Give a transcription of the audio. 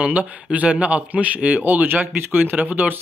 Da üzerine atmış olacak. Bitcoin tarafı 4